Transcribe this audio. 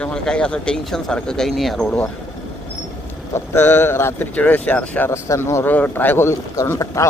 त्यामुळे काही असं टेन्शनसारखं काही नाही आहे रोडवर. फक्त रात्रीच्या वेळेस या अशा रस्त्यांवर ट्रॅव्हल करणं टाळा.